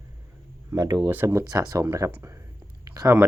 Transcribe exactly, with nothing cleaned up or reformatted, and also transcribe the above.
มาดูสมุดสะสมนะครับ เข้ามา